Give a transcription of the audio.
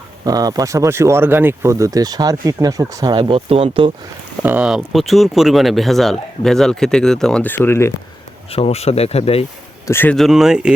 পাশাপাশি অর্গানিক পদ্ধতি, সার কীটনাশক ছাড়াই। বর্তমান তো প্রচুর পরিমাণে ভেজাল ভেজাল খেতে খেতে তো আমাদের শরীরে সমস্যা দেখা দেয়। তো সেজন্যই।